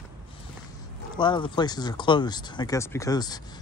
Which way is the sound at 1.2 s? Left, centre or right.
Centre.